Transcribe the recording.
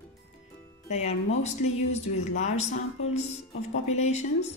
They are mostly used with large samples of populations.